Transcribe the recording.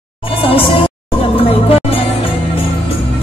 一首诗人玫瑰。